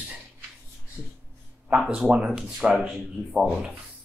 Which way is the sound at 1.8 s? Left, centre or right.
Centre.